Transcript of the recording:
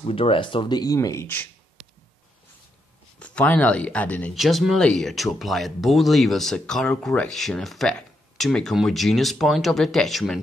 With the rest of the image. Finally, add an adjustment layer to apply at both levels a color correction effect to make homogeneous point of detachment.